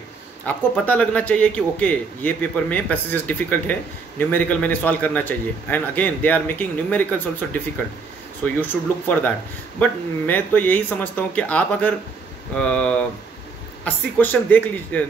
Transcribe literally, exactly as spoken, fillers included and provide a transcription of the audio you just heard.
आपको पता लगना चाहिए कि ओके, ये पेपर में पैसेजेस डिफिकल्ट है, न्यूमेरिकल मैंने सॉल्व करना चाहिए। And again they are making numericals also difficult, so you should look for that. But मैं तो यही समझता हूँ कि आप अगर अस्सी क्वेश्चन देख लीजिए।